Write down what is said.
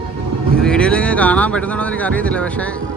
ഈ വീഡിയോയിൽ കാണാൻ പറ്റുന്നുണ്ടോ എന്ന് എനിക്കറിയത്തില്ല, പക്ഷേ.